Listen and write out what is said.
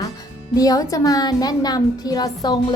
เดี๋ยวจะมาแนะนำทีละทรง